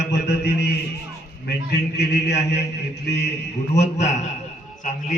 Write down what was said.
पद्धतीने मेंटेन केलेली आहे. इथली गुणवत्ता चांगली.